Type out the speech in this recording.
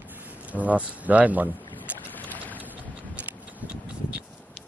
Lost Diamond.